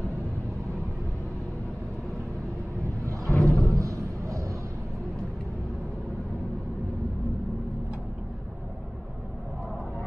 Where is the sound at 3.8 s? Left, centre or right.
Right.